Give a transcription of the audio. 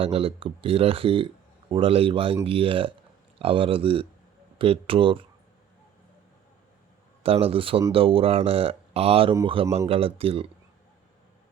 வாரங்களுக்கு பிறகு உடலை வாங்கிய அவரது பெற்றோர் தனது சொந்த ஊரான ஆறுமுகமங்கலத்தில்.